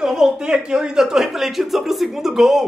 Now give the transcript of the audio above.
Eu voltei aqui, eu ainda tô refletindo sobre o segundo gol.